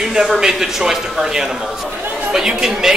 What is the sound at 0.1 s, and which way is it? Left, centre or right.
Speech, centre.